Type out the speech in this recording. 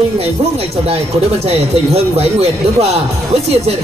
Ngày phúc ngày trọng đại của đôi bạn trẻ Thịnh Hưng và Ánh Nguyệt, đúng không ạ? Với sự hiện diện.